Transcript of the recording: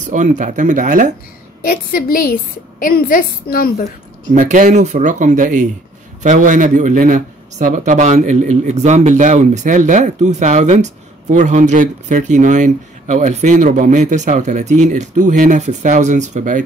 On تعتمد على its place in this number. مكانه في الرقم ده إيه. فهو هنا بيقول لنا طبعا ال example ده أو المثال ده 2439 أو 2439، ال 2 هنا في ال thousands فبقت.